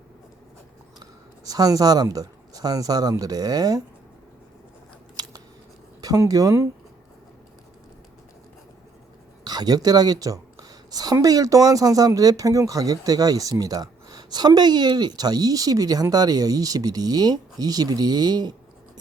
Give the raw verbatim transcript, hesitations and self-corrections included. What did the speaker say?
산 사람들, 산 사람들의 평균 가격대라겠죠. 삼백 일 동안 산 사람들의 평균 가격대가 있습니다. 삼백 일, 자, 이십 일이 한 달이에요. 이십 일이, 이십 일이.